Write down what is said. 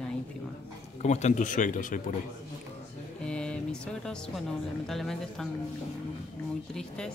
Ínfima. ¿Cómo están tus suegros hoy por hoy? Mis suegros, bueno, lamentablemente están muy tristes.